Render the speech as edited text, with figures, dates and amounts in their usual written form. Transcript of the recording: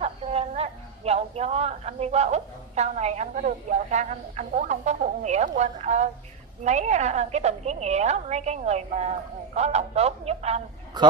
Thưa anh á, dầu cho anh đi qua Úc sau này anh có được giàu sang, anh cũng không có phụ nghĩa quên ơn mấy cái tình cái nghĩa mấy cái người mà có lòng tốt giúp anh.